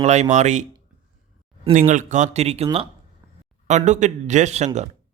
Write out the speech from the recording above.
മാറി. നിങ്ങൾ കാത്തിരിക്കുന്ന അഡ്വക്കേറ്റ് ജയശങ്കർ.